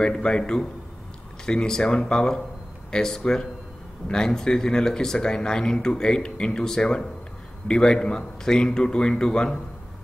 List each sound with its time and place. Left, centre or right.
0.0 s speech: centre